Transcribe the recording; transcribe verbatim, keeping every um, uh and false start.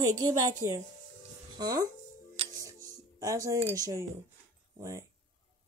Hey, get back here. Huh? I have something to show you. Wait.